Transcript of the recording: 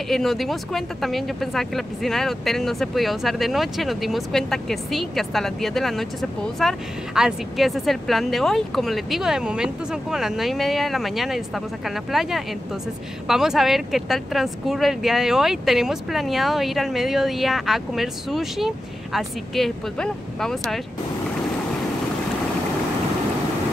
Nos dimos cuenta también, yo pensaba que la piscina del hotel no se podía usar de noche, nos dimos cuenta que sí, que hasta las 10 de la noche se puede usar, así que ese es el plan de hoy. Como les digo, de momento son como las 9:30 de la mañana y estamos acá en la playa, entonces vamos a ver qué tal transcurre el día de hoy. Tenemos planeado ir al mediodía a comer sushi, así que pues bueno, vamos a ver.